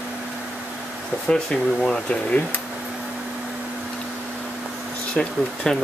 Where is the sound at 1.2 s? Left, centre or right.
Centre.